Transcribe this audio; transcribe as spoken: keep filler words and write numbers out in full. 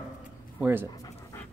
Where is it?